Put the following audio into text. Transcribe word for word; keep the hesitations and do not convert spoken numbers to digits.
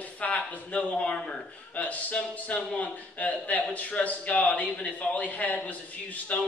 Fight with no armor. Uh, some, someone uh, that would trust God even if all he had was a few stones.